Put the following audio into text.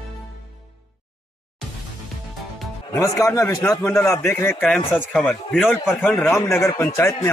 नमस्कार, मैं विश्वनाथ मंडल, आप देख रहे हैं क्राइम सच खबर। बिरौल प्रखंड रामनगर पंचायत में।